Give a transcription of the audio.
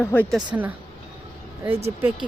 হইতেছে না। এই যে পেকে।